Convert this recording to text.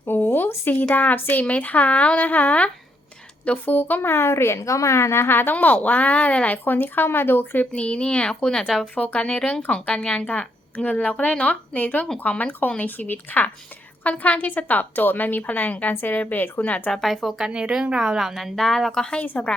โอ้สี่ดาบสี่ไม้เท้านะคะ The Fool ก็มาเหรียญก็มานะคะ ต้องบอกว่าหลาย ๆ คนที่เข้ามาดูคลิปนี้เนี่ย คุณอาจจะโฟกัสในเรื่องของการงานกับเงินแล้วก็ได้เนาะในเรื่องของความมั่นคงในชีวิตค่ะ ค่อนข้างที่จะตอบโจทย์มันมีพลังแห่งการ celebrate คุณอาจจะไปโฟกัสในเรื่องราวเหล่านั้นได้ แล้วก็ให้อิสระ